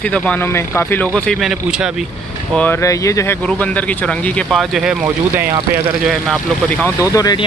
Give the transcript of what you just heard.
ज़बानों में, काफ़ी लोगों से ही मैंने पूछा अभी। और ये जो है गुरु बंदर की चौरंगी के पास जो है मौजूद है। यहाँ पे अगर जो है मैं आप लोग को दिखाऊँ, दो दो रेडियाँ।